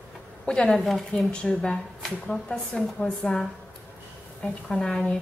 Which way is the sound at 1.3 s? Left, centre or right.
Centre.